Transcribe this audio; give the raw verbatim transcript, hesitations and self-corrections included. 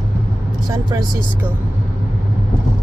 San Francisco.